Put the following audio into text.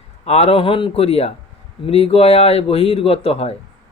আরোহণ করিয়া মৃগয়ায় বহির্গত হয়।